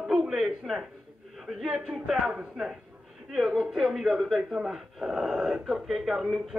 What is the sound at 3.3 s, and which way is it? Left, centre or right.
Speech, centre.